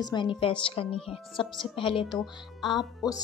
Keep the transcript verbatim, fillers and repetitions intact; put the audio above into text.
Manifest करनी है। सबसे पहले तो आप उस।